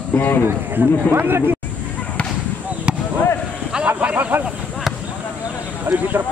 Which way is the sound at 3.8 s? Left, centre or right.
Right.